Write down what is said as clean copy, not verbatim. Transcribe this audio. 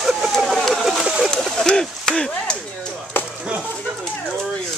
I think it was Rory or